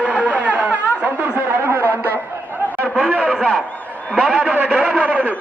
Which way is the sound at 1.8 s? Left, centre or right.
Left.